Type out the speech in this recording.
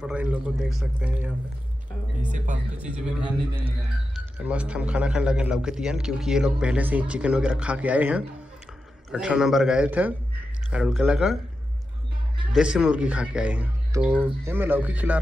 पड़ रहा है इन लोग को, देख सकते हैं यहाँ पे। ऐसे फालतू चीजों में ध्यान नहीं देने का। और मस्त हम खाना खाने लगे लौकी तियन, क्योंकि ये लोग पहले से ही चिकन वगैरह खा के आए हैं। 18 नंबर गए थे और उनके लगा देसी मुर्गी खा के आए हैं, तो ये मैं लौकी खिला।